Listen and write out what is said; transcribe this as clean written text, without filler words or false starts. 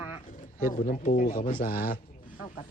เฮ็ดบุญนำปู่เข้าพรรษา เฮาก็